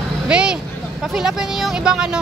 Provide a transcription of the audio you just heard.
Be, pa-fill up niyo yung ibang ano.